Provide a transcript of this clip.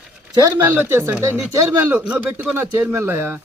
చైర్మన్లు వచ్చేసంటే నీ చైర్మన్లు నువ్వు పెట్టుకున్న చైర్మన్లయా.